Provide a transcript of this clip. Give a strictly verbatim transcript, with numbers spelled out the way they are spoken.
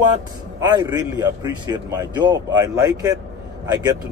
What? I really appreciate my job. I like it. I get to